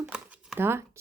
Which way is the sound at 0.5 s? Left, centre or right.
Right.